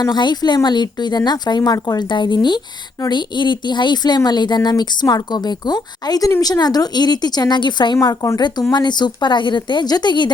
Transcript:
ನಾನು ಹೈ ಫ್ಲೇಮಲ್ಲಿ ಇಟ್ಟು ಇದನ್ನು ಫ್ರೈ ಮಾಡ್ಕೊಳ್ತಾ ಇದ್ದೀನಿ. ನೋಡಿ, ಈ ರೀತಿ ಹೈ ಫ್ಲೇಮಲ್ಲಿ ಇದನ್ನು ಮಿಕ್ಸ್ ಮಾಡ್ಕೋಬೇಕು. 5 ನಿಮಿಷನಾದರೂ ಈ ರೀತಿ ಚೆನ್ನಾಗಿ ಫ್ರೈ ಮಾಡಿಕೊಂಡ್ರೆ ತುಂಬಾ ಸೂಪರ್ ಆಗಿರುತ್ತೆ. ಜೊತೆಗೆ.